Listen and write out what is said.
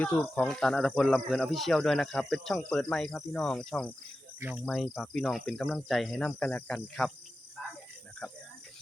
YouTube ของตันอรรถพลลำเพลิน Official ด้วยนะครับ เป็นช่องเปิดใหม่ครับพี่น้องช่องน้องใหม่ฝากพี่น้องเป็นกำลังใจให้นำกันและกันครับ นะครับ